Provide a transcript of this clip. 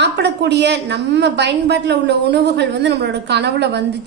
சாப்பிடக்கூடிய நம்ம பயன்பாட்டில் உள்ள உணவுகள் வந்து நம்மளோட கனவுல வந்து.